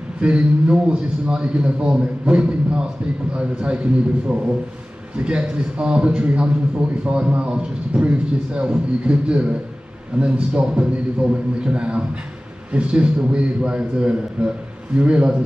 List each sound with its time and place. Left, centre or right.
0.2 s a man's voice: right